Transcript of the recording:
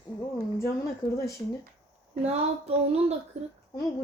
Oğlum camını kırdın şimdi. Ne yaptı? Onun da kırık. Ama bu